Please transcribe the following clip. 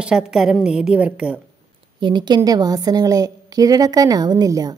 സാക്ഷാത്കാരം നേടിയവർക്ക്. എനിക്കെന്റെ വാസനകളെ കീഴടക്കാനാവുന്നില്ല.